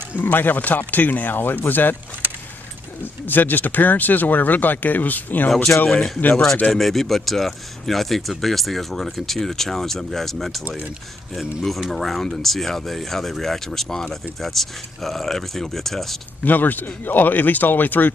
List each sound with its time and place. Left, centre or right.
0.2 s speech: left
3.0 s speech: left
5.9 s speech: centre
16.4 s speech: left